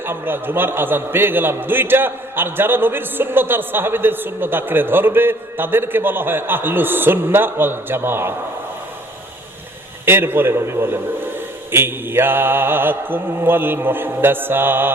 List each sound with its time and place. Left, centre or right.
0.0 s a man's voice: right
10.1 s a man's voice: right